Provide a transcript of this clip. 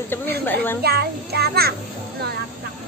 Cemil Mbak Luan. Cara.